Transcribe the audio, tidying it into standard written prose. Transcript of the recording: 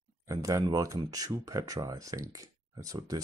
And then welcome to Petra, I think. That's what this